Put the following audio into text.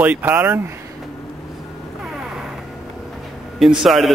Plate pattern. Inside of